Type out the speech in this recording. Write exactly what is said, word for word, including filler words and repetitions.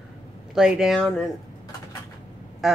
Lay down and